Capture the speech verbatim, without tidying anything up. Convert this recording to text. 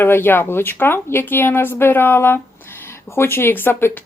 Яблучка, які я назбирала. Хочу їх запекти.